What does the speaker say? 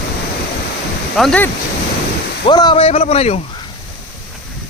ৰঞ্জিত, ব'লা, এইফালে বনাই দিওঁ।